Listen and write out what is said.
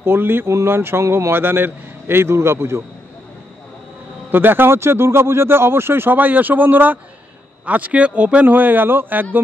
পল্লী উন্নয়ন সংঘ ময়দানের এই দুর্গাপুজো। তো দেখা হচ্ছে দুর্গাপুজোতে, অবশ্যই সবাই এসো বন্ধুরা। আজকে ওপেন হয়ে গেল একদম।